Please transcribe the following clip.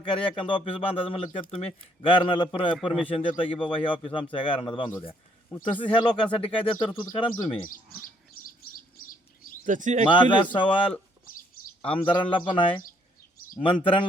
सरकारी एखादं ऑफिस बांधायचं म्हणलं, त्यात तुम्ही गारणाला परमिशन देता की बाबा हे ऑफिस आमच्या गारणात बांधू द्या. मग तसंच ह्या लोकांसाठी काय द्या तरतूद करा ना तुम्ही. तशी माझा सवाल आमदारांना पण आहे, मंत्र्यांना.